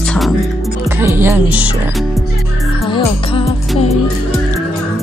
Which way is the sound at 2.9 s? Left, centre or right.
Centre.